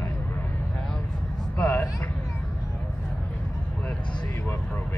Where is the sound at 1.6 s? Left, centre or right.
Centre.